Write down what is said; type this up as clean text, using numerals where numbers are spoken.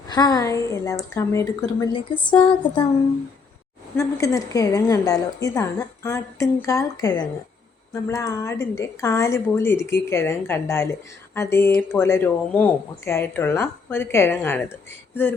Hi, എല്ലാവർക്കും അമ്മയുടെ കുറുമ്പിലേക്ക് സ്വാഗതം. നമുക്കിന്നൊരു കിഴങ്ങ് കണ്ടാലോ? ഇതാണ് ആട്ടുംകാൽ കിഴങ്ങ്. നമ്മൾ ആടിന്റെ കാല് പോലെ ഇരിക്കും ഈ കിഴങ്ങ് കണ്ടാൽ. അതേപോലെ രോമവും ഒക്കെ ആയിട്ടുള്ള ഒരു കിഴങ്ങാണിത്. ഇതൊരു.